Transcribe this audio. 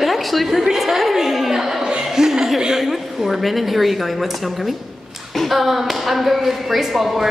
Actually, perfect timing. You're going with Corbin, and who are you going with to homecoming? I'm going with Grace Walborn.